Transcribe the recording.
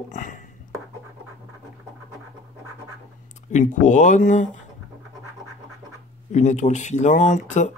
Une couronne, une étoile filante.